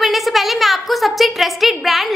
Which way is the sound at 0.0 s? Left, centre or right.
Centre.